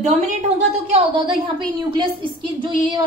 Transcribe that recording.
dominate होगा तो क्या होगा, अगर यहाँ पे न्यूक्लियस इसकी जो ये